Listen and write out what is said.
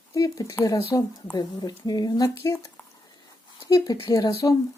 Дві петлі разом виворотньою накид, дві петлі разом.